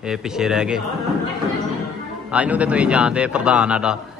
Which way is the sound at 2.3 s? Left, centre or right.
Centre.